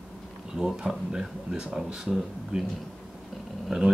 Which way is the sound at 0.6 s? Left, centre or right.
Centre.